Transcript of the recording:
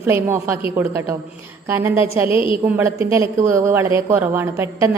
Flame ഓഫാക്കി കൊടുക്കാം കേട്ടോ. കാരണം എന്താ വെച്ചാൽ ഈ കുമ്പളത്തിന്റെ ഇലക്ക് വേവ് വളരെ കുറവാണ്, പെട്ടെന്ന്.